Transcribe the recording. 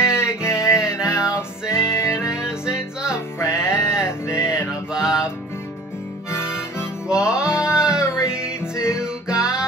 Singing out citizens of heaven above. Glory to God.